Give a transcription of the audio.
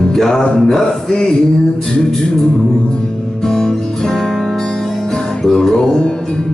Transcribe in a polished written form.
Got nothing to do but roam.